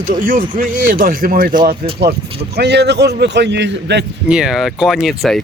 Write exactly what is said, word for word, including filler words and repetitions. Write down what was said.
Юрку і далі маю давати, хлопці. Коні я не хочу, би коні, блядь. Ні, коні цей.